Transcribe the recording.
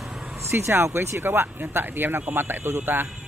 Xin chào quý anh chị các bạn, hiện tại thì em đang có mặt tại Toyota.